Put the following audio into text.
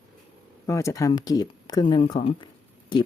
ก็จะทำกลีบครึ่งหนึ่งของกลีบ